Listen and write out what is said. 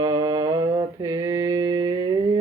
সাথে।